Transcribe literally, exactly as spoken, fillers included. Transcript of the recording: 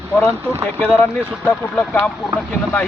परंतु ठेकेदारांनी सुद्धा कुठलं काम पूर्ण केलं नाही.